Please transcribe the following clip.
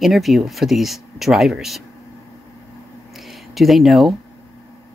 Interview for these drivers? Do they know?